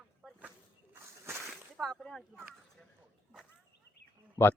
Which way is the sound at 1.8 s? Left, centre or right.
Centre.